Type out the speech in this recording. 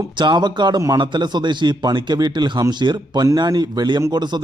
ചാവക്കാട് മണത്തല സ്വദേശി പണിക്കവീട്ടിൽ ഹംഷീർ, പൊന്നാനി വെളിയംകോട്.